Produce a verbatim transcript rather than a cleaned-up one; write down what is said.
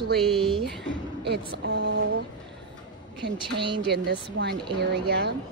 It's all contained in this one area.